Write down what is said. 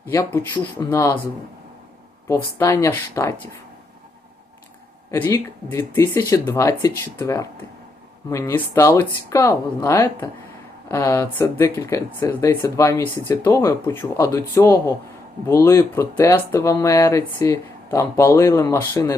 Я почув назву "Повстання штатів". Рік 2024. Мені стало цікаво, знаєте. Це, здається, 2 місяці того я почув, а до цього були протести в Америці, там палили машини.